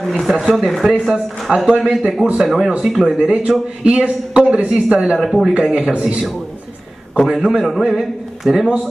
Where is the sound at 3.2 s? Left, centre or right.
Right.